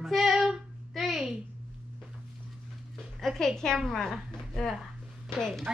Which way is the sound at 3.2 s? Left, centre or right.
Centre.